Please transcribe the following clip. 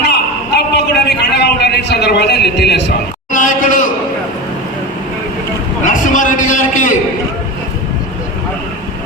తప్పకుండా మీకు అండగా ఉంటానని సందర్భంగా నేను తెలియజేస్తాను. నాయకుడు నరసింహారెడ్డి గారికి.